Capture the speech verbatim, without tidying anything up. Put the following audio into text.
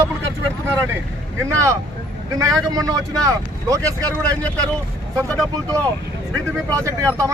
డబ్బులు ఖర్చు పెడుతున్నారని. నిన్న నిన్న కాక మొన్న వచ్చిన లోకేష్ గారు కూడా ఏం చెప్పారు? సొంత డబ్బులతో బీటీపీ ప్రాజెక్ట్ కడతామని.